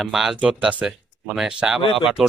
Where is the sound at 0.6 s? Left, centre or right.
Centre.